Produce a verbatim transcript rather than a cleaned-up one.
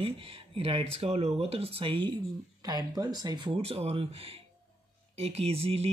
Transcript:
Rights का लोगों तो सही टाइम पर सही फूड्स और एक इजीली।